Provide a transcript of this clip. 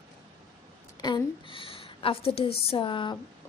And after this